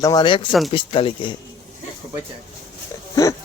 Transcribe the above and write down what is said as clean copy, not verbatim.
તમારે 145 કે. 150.